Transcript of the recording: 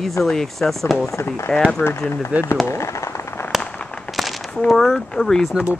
Easily accessible to the average individual for a reasonable